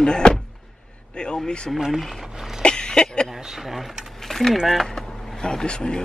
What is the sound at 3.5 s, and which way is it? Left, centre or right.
Speech, centre.